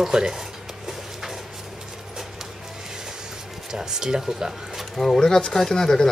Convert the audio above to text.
これ。じゃあ好きな子か。あ、俺が使えてないだけだ。